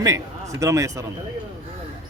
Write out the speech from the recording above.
ಹೆಮ್ಮೆ ಸಿದ್ದರಾಮಯ್ಯ ಸರ್ ಅಂದ್ರೆ.